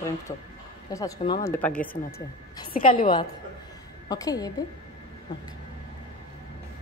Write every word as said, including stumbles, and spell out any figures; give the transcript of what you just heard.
Rrim këtu. Derisa të shkoj mama dhe pagesën atje. Si kaluat? Okej, Jebi? Okay.